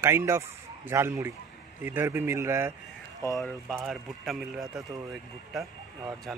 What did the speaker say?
Kind of jhalmuri इधर भी मिल रहा है, और बाहर भुट्टा मिल रहा था तो एक भुट्टा और झाल।